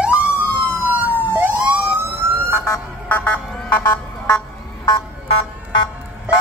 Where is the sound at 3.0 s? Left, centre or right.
Left.